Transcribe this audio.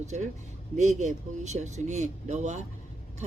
것을 내게 보이셨으니 너와.